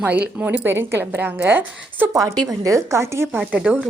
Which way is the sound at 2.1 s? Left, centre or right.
Right.